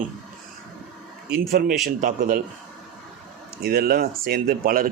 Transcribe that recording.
Information தாக்குதல், இதெல்லாம் சேர்ந்து பலருக்கு.